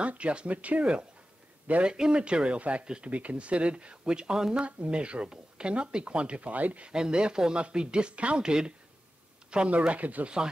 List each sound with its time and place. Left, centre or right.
0.0 s speech: right
1.9 s speech: right
4.6 s speech: right
6.9 s speech: centre
9.7 s speech: right